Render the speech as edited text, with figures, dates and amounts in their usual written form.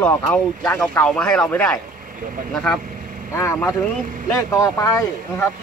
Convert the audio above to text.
หลอกเอายางเก่าๆมาให้เราไม่ได้ นะครับ มาถึงเลขต่อไปนะครับ